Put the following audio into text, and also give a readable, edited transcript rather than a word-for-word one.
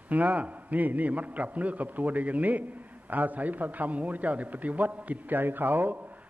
นะนี่มันกลับเนื้อกลับตัวได้อย่างนี้ อาศัยพระธรรมของพระเจ้าเนี่ยปฏิวัติจิตใจเขา